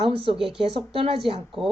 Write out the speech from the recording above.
마음속에 계속 떠나지 않고.